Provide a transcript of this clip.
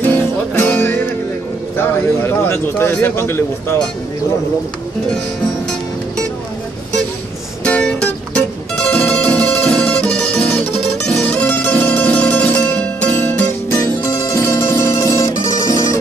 Otra era que le gustaba ahí. Alguna que ustedes sepan que le gustaba.